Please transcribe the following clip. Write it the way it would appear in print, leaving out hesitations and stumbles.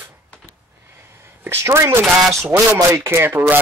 Extremely nice, well-made camper right